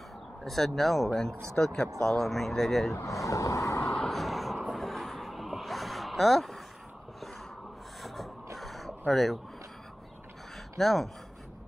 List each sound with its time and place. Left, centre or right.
0.4 s speech: centre
2.9 s speech: left
3.8 s vehicle: centre
8.0 s a sound: centre
10.8 s speech: centre